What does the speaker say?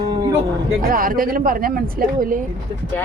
അത് ആർക്കെങ്കിലും പറഞ്ഞാൽ മനസ്സിലാവൂലേ?